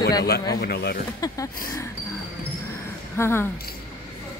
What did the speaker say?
I wouldn't have let her.